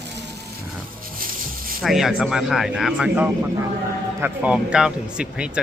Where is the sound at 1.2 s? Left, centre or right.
Right.